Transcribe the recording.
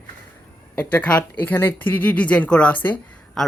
একটা খাট, এখানে 3D design করা আছে। আর